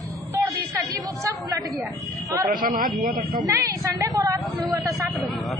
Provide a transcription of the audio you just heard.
तोड़ दी, इसका जीभ उब सब उलट गया। और ऑपरेशन आज हुआ था कब? नहीं, संडे को रात में हुआ था 7 बजे।